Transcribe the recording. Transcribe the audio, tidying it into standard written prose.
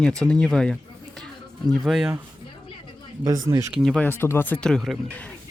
Ні, це не Нівея. Нівея без знижки. Нівея 123 гривні.